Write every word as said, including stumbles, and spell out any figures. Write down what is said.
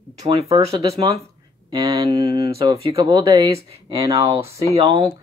twenty-first of this month, and so a few couple of days, and I'll see y'all.